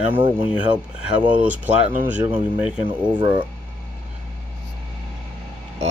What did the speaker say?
Emerald, when you have all those platinums, you're going to be making over